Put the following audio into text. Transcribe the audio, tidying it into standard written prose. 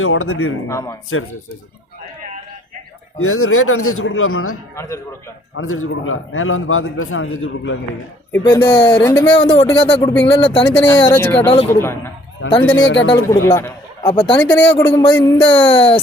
உடத்தட்டி இருக்குங்க. ஆமாங்க. சரி சரி சரி சரி. இது வந்து ரேட் அனுசரிச்சு கொடுக்கலாமாண்ணே? அனுசரிச்சு கொடுக்கலாம். அனுசரிச்சு கொடுக்கலாம். நேரில் வந்து பார்த்துட்டு பேச அனுசரிச்சு கொடுக்கலாங்கிறீங்க. இப்போ இந்த ரெண்டுமே வந்து ஒட்டுக்கா தான் கொடுப்பீங்களா, இல்லை தனித்தனியாக யாராச்சும் கேட்டாலும் கொடுக்கலாம்? தனித்தனியாக கேட்டாலும் கொடுக்கலாம். அப்போ தனித்தனியாக கொடுக்கும்போது இந்த